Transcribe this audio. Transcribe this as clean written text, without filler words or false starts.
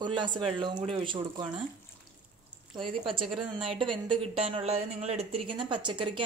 ഒരു ഗ്ലാസ് വെള്ളവും കൂടി ഒഴിച്ചു കൊടുക്കുവാണ്. അതായത് ഈ പച്ചക്കറി നന്നായിട്ട് വെന്ത് കിട്ടാനുള്ളത് നിങ്ങൾ എടുത്തിരിക്കുന്ന പച്ചക്കറിക്ക്.